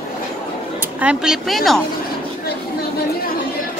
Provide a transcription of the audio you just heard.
I'm Filipino.